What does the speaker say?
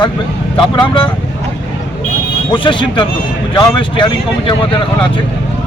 থাকবে, তারপরে আমরা বসে সিদ্ধান্ত করবো। যা হবে স্টিয়ারিং কমিটি আমাদের এখন আছে।